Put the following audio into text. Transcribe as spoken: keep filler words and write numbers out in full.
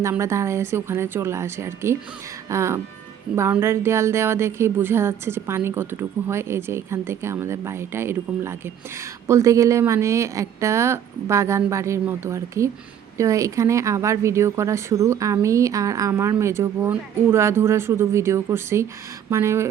আমরা দাঁড়ায় আছি ওখানে চলে আসে আর কি। বাউন্ডারি দেয়াল দেওয়া দেখেই বোঝা যাচ্ছে যে পানি কতটুকু হয়। এই যে এখান থেকে আমাদের বাড়িটা এরকম লাগে, বলতে গেলে মানে একটা বাগান বাড়ির মতো আর কি। তো এখানে আবার ভিডিও করা শুরু। আমি আর আমার মেজো বোন উড়াধুরা শুধু ভিডিও করছি, মানে।